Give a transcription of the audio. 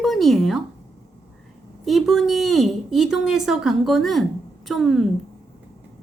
분이에요. 이분이 이동해서 간 거는 좀.